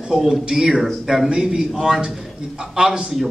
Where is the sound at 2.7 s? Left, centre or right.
Right.